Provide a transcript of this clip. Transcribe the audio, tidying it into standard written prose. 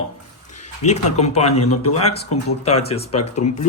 Вікна компанії Nobilex, комплектація Spectrum.